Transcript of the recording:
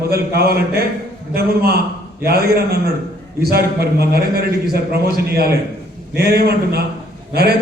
మొదలు కావాలంటే ఇంతకుముందు మా యాదగిరి అన్న అన్నాడు, ఈసారి మరి మా నరేందర్ రెడ్డికి ఈసారి ప్రమోషన్ ఇవ్వాలి. నేనేమంటున్నా, నరేందర్